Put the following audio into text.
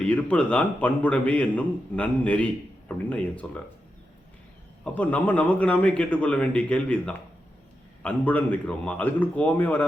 இருப்பது தான் பண்புடைமை என்னும் நன்னெறி அப்படின்னு ஐயன் சொல்கிறார். அப்போ நம்ம நமக்கு நாமே கேட்டுக்கொள்ள வேண்டிய கேள்வி இதுதான். அன்புடன் இருக்கிறோமா? அதுக்குன்னு கோபமே வராத.